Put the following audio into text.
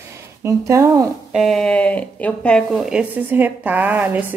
Então, eu pego esses retalhos,